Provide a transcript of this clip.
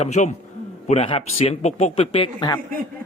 ท่านผู้ชมพูดนะครับ เสียงปกปกเป๊กๆนะครับ